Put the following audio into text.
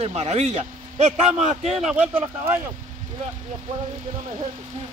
De maravilla. Estamos aquí en la Vuelta de los Caballos. Y mi esposa dice que no me acerque.